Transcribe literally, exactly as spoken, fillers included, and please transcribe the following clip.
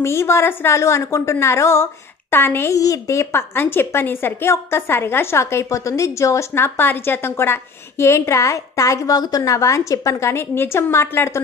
మీ వారసురాలు అనుకుంటున్నారో తనే ఈ దీప అని చెప్పనేసరికి ఒక్కసారిగా షాక్ అయిపోతుంది జ్యోత్స్న పారిజాతం కూడా. ఏంట్రా తాగి వాగుతున్నావా అని చెప్పాను కానీ నిజం మాట్లాడుతున్నా.